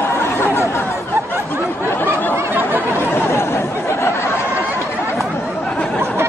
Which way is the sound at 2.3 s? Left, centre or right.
Right.